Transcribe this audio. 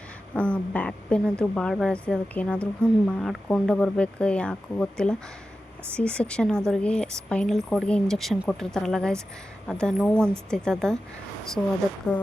Back pain ಅಂತೂ ಭಾಳ ಬರತ್ತೈತಿ. ಅದಕ್ಕೆ ಏನಾದರೂ ಒಂದು ಮಾಡ್ಕೊಂಡು ಬರ್ಬೇಕು, ಯಾಕೋ ಗೊತ್ತಿಲ್ಲ. ಸಿ ಸೆಕ್ಷನ್ ಆದವ್ರಿಗೆ ಸ್ಪೈನಲ್ ಕಾರ್ಡ್ಗೆ ಇಂಜೆಕ್ಷನ್ ಕೊಟ್ಟಿರ್ತಾರಲ್ಲ ಗೈಸ್, ಅದು ನೋವು ಅನಿಸ್ತೈತೆ ಅದು. ಸೊ ಅದಕ್ಕೆ.